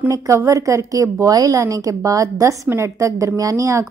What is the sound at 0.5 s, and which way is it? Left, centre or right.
A woman's voice, right.